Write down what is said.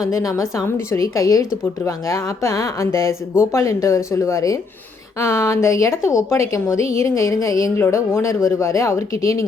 வந்து நம்ம சாமுண்டீஸ்வரி கையெழுத்து போட்டுருவாங்க. அப்போ அந்த கோபால் என்றவர் சொல்லுவார், அந்த இடத்த ஒப்படைக்கும் போது இருங்க இருங்க எங்களோட ஓனர் வருவார், அவர்கிட்டயே நீங்கள்.